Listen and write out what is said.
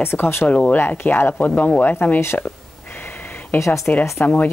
Hasonló lelki állapotban voltam, és azt éreztem, hogy